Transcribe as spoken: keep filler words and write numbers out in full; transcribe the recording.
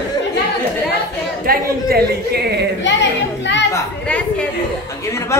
Tan inteligente. Ya le dio clase. Gracias. Aquí viene.